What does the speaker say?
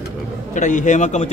ചേട്ടാ, ഈ ഹേമ കമ്മിറ്റി.